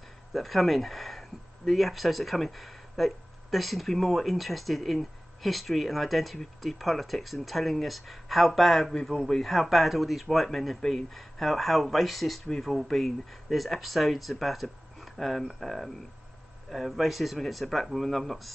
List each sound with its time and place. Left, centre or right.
0.3 s speech: centre